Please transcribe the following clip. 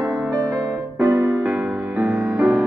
(no speech)